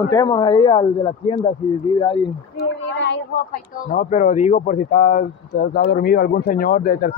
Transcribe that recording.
Preguntemos ahí al de la tienda si vive alguien. Sí, vive ahí ropa y todo. No, pero digo por si está dormido algún señor de tercera.